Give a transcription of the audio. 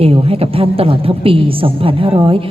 ให้กับท่านตลอดทั้งปี 2500